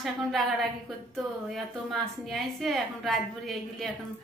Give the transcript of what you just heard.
এখন রাগারাগি করতো, এত মাছ নিয়ে আইছে, এখন রাত ভরি এইগুলি এখন।